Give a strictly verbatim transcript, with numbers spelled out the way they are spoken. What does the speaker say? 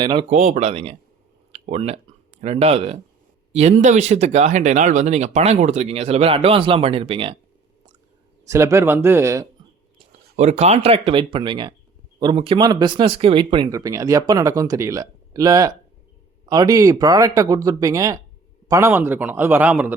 நாள் கோவப்படாதீங்க. ஒன்று. ரெண்டாவது, எந்த விஷயத்துக்காக இன்றைய நாள் வந்து நீங்கள் பணம் கொடுத்துருக்கீங்க. சில பேர் அட்வான்ஸ்லாம் பண்ணியிருப்பீங்க. சில பேர் வந்து ஒரு கான்ட்ராக்ட் வெயிட் பண்ணுவீங்க. ஒரு முக்கியமான பிஸ்னஸ்க்கு வெயிட் பண்ணிட்டு இருப்பீங்க. அது எப்போ நடக்கும்னு தெரியல. இல்லை ஆல்ரெடி ப்ராடக்டை கொடுத்துருப்பீங்க, பணம் வந்திருக்கணும், அது வராமல் இருந்திருக்கும்.